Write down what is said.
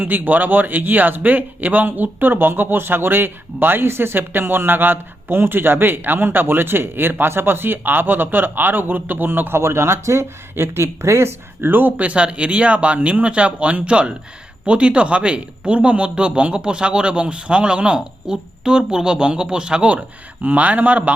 দিক বরাবর এগিয়ে আসবে এবং উত্তর বঙ্গোপসাগরে 22শে সেপ্টেম্বর নাগাদ পৌঁছে যাবে, এমনটা বলেছে। এর পাশাপাশি আবহাওয়া দপ্তর আরও গুরুত্বপূর্ণ খবর জানাচ্ছে, একটি fresh low pressure area বা নিম্নচাপ অঞ্চল পতিত হবে পূর্ব মধ্য বঙ্গোপসাগর এবং সংলগ্ন উত্তর পূর্ব বঙ্গোপসাগর, মায়ানমার।